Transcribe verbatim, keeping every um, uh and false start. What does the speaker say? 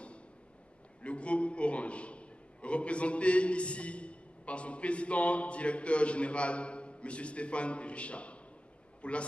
Le groupe Orange, représenté ici par son président directeur général, monsieur Stéphane Richard, pour la